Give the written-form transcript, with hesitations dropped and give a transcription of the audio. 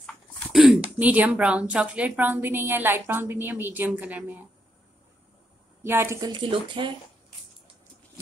Medium brown, chocolate brown भी नहीं है, लाइट ब्राउन भी नहीं है, मीडियम कलर में है। ये आर्टिकल की लुक है।